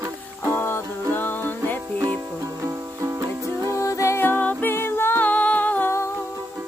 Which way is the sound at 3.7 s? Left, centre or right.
Left.